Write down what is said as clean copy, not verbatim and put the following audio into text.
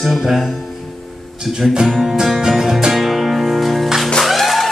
Go back to drinking.